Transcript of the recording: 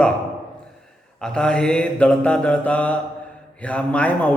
आता हे दळता दळता ह्या माय.